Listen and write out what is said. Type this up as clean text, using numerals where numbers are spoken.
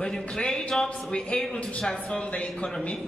When you create jobs, we're able to transform the economy.